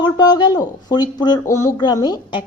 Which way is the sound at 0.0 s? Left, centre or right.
Centre.